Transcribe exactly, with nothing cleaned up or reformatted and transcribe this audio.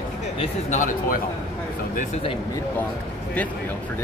This is not a toy hauler. So this is a mid-bunk fifth wheel traditional.